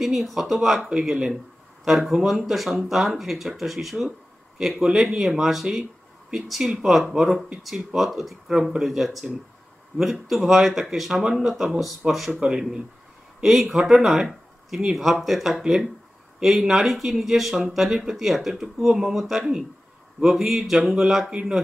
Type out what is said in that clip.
তিনি হতবাক হয়ে গেলেন। তার ঘুমন্ত সন্তান, সেই ছোট্ট শিশুকে কোলে নিয়ে মা সেই পিচ্ছিল পথ, বরফ পিচ্ছিল পথ অতিক্রম করে যাচ্ছেন। মৃত্যু ভয় তাকে সামান্যতম স্পর্শ করেননি। এই ঘটনায় তিনি ভাবতে থাকলেন, এই নারী কি নিজের সন্তানের প্রতি এতটুকুও মমতা নেই? গভীর জঙ্গলাকীর্ণ।